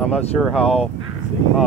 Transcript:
I'm not sure how.